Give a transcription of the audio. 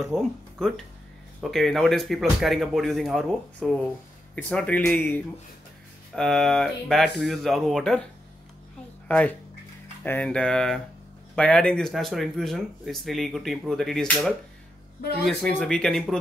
Home, good. Okay, nowadays people are scaring about using RO, so it's not really bad to use RO water. Hi. And by adding this natural infusion, it's really good to improve the TDS level. But TDS means that we can improve.